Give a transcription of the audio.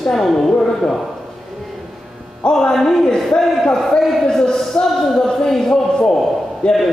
Stand on the word of God. All I need is faith, because faith is the substance of things hoped for. The evidence.